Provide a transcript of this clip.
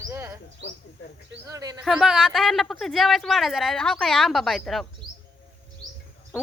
हा बघ, आता ह्यांना फक्त जेवायच वाढायचं राहिलं. हो काय आंबा बाय तर हो.